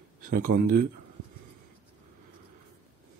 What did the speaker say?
52.